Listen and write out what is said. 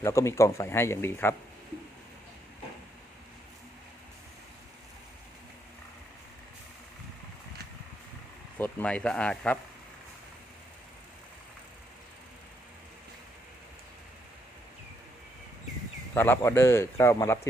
แล้วก็มีกล่องใส่ให้อย่างดีครับ สดใหม่สะอาดครับ ถ้ารับออเดอร์ก็มารับที่